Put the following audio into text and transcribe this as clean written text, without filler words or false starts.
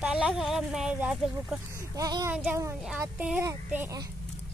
पहला घर मेरे दादा बुआ का, यहीं जब हम आते हैं रहते हैं।